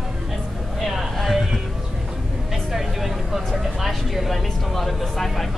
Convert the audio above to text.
Yeah, I started doing the con circuit last year, but I missed a lot of the sci-fi.